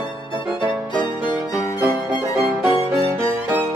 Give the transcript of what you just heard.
(no speech)